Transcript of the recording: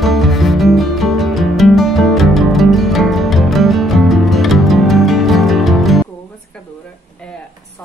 Escova secadora é só.